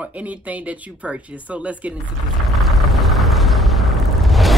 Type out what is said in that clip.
On anything that you purchase. So let's get into this.